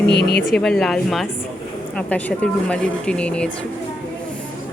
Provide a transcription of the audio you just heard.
নিয়ে নিয়েছি এবার লাল মাছ, আর তার সাথে রুমালি রুটি নিয়ে নিয়েছি।